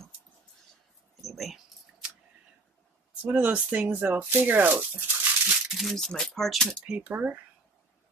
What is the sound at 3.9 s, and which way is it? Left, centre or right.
Speech, right.